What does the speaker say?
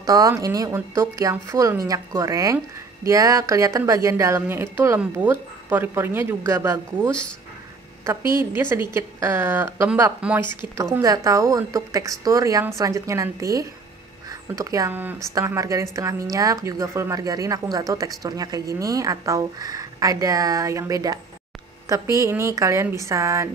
Potong ini untuk yang full minyak goreng, dia kelihatan bagian dalamnya itu lembut, pori-porinya juga bagus, tapi dia sedikit lembab, moist gitu. Aku nggak tahu untuk tekstur yang selanjutnya nanti. Untuk yang setengah margarin setengah minyak juga full margarin, aku nggak tahu teksturnya kayak gini atau ada yang beda. Tapi ini kalian bisa